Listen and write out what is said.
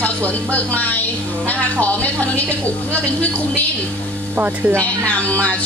ชาวสวนเบิกใหม่นะคะ ขอเมล็ดพันธุ์ตรงนี้ไปปลูกเพื่อเป็นพืชคลุมดิน ปอเทือง แนะนำมา